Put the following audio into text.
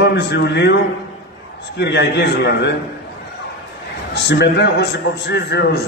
7ης Ιουλίου, της Κυριακής δηλαδή, συμμετέχω ως υποψήφιος.